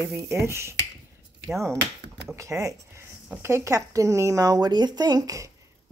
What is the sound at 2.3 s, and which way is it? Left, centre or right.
Speech, right.